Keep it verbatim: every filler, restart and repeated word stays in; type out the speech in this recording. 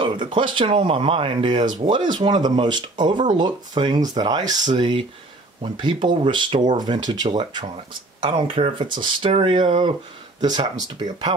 The question on my mind is, what is one of the most overlooked things that I see when people restore vintage electronics? I don't care if it's a stereo, this happens to be a power